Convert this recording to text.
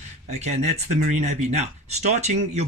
Okay, and that's the Marine AB. Now, starting your